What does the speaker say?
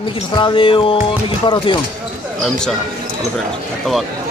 Mikill hraði og mikil barátta, Jón. Já, ég myndi segja það, alveg frekar. Þetta var